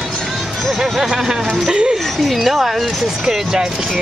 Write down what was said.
You know I'm too scared to drive here.